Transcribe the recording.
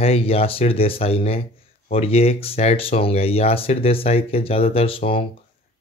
है यासिर देसाई ने और ये एक सैड सॉन्ग है। यासिर देसाई के ज़्यादातर सॉन्ग।